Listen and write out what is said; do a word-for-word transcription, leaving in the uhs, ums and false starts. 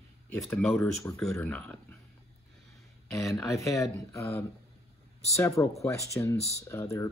if the motors were good or not. And I've had um, several questions. Uh, there